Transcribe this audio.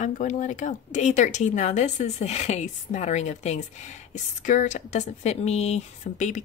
I'm going to let it go. Day 13 now, this is a smattering of things. A skirt doesn't fit me, some baby